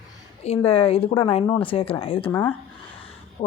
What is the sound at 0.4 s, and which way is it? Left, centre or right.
A woman's voice, left.